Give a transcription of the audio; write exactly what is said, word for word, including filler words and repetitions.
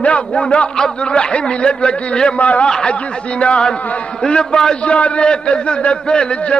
غونا عبدالرحیم milletvekili mara Hacı Sinan لباجار قزل دفل.